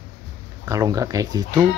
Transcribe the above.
Kalau nggak kayak gitu,